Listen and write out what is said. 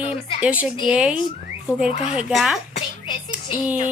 Eu cheguei, coloquei ele carregar e...